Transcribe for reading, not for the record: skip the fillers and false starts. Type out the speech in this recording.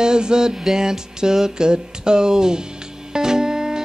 President took a toke.